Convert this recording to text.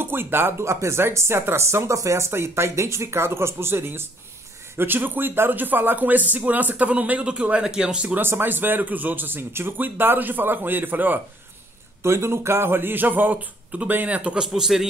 Cuidado, apesar de ser a atração da festa e estar identificado com as pulseirinhas, eu tive o cuidado de falar com esse segurança que tava no meio do queue line aqui, era um segurança mais velho que os outros, assim. Eu tive o cuidado de falar com ele, falei: "Ó, tô indo no carro ali, já volto. Tudo bem, né? Tô com as pulseirinhas."